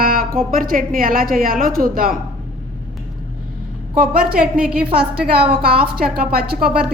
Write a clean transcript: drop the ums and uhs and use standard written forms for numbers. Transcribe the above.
కొబ్బరి చట్నీ ఎలా చేయాలో చూద్దాం. కొబ్బరి చట్నీకి ఫస్ట్గా ఒక హాఫ్ చెక్క పచ్చి కొబ్బరి.